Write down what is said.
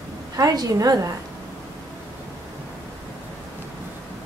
How did you know that?